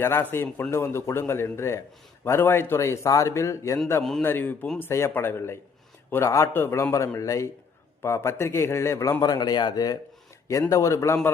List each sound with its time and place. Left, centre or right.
0.0 s a man's voice: left
4.2 s a man's voice: left
7.2 s speech: left
9.2 s a man's voice: left
10.5 s speech: left